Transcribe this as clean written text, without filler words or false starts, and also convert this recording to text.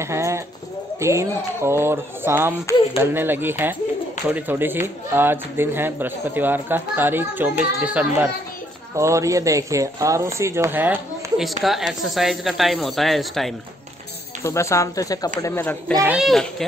हैं 3 और शाम ढलने लगी है थोड़ी थोड़ी सी। आज दिन है बृहस्पतिवार का, तारीख 24 दिसंबर। और ये देखिए आरुषि जो है, इसका एक्सरसाइज का टाइम होता है इस टाइम। सुबह शाम तो इसे कपड़े में रखते हैं ढक के।